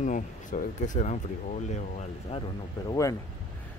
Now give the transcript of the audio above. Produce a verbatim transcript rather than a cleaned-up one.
No saber qué serán frijoles o algo, no, pero bueno.